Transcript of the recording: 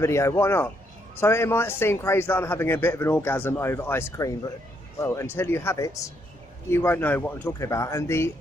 Video, why not? So it might seem crazy that I'm having a bit of an orgasm over ice cream, but well, until you have it, you won't know what I'm talking about. And the